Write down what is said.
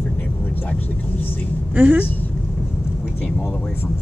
Different neighborhoods actually come to see. Mm-hmm. We came all the way from